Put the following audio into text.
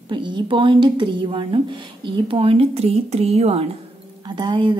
അപ്പം E.31ഉം E.33ഉം ആണ്. അതായത്